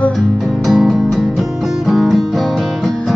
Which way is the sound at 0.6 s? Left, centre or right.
Centre.